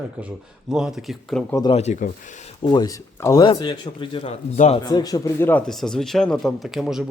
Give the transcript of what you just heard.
Я кажу, много таких квадратиків. Ось. Але Це якщо придиратися. Да, це якщо придиратися. Звичайно, там таке може.